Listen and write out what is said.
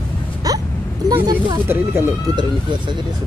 Hah? Tendang. Ini putar ini, kalau putar ini kuat saja dia.